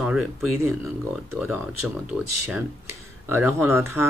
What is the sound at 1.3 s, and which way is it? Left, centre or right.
Speech, centre.